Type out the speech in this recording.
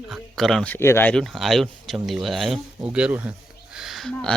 આ કરણ છે એક આર્યું ને આયું ચમદી હોય આયું ઉગેરું ને. આ.